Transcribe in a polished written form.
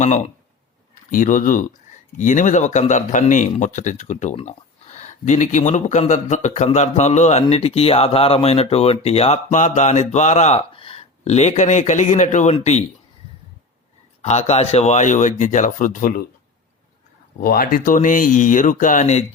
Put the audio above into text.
మనం ఈరోజు 8వ కందార్థాన్ని ముచ్చటించుకుంటూ ఉన్నాం. దీనికి మునుపు కందార్థంలో అన్నిటికీ ఆధారమైనటువంటి ఆత్మ, దాని ద్వారా లేకనే కలిగినటువంటి ఆకాశ వాయు అగ్ని జల పృథ్వులు, వాటితోనే ఈ ఎరుక అనే